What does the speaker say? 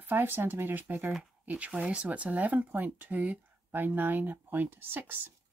5 centimeters bigger each way, so it's 11.2 by 9.6.